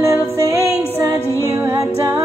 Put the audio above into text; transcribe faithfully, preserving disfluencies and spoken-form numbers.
Little things that you had done.